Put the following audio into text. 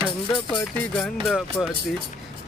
Ganpati Ganpati.